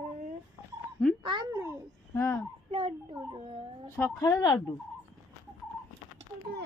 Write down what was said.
ହଁ, ସକାଳେ ଲଡୁ।